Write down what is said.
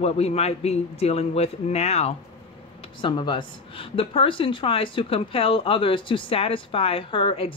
What we might be dealing with now, some of us. The person tries to compel others to satisfy her.